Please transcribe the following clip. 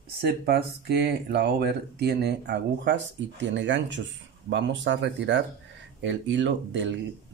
Sepas que la over tiene agujas y tiene ganchos. Vamos a retirar el hilo del